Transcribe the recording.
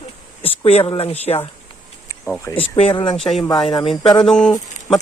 Square lang siya. Okay. Square lang siya yung bahay namin. Pero nung